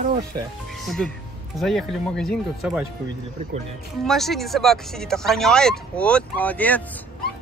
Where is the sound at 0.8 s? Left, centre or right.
Centre.